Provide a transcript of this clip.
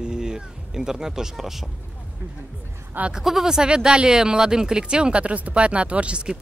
И интернет тоже хорошо. А какой бы вы совет дали молодым коллективам, которые вступают на творческий